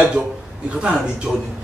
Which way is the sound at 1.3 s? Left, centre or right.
Centre.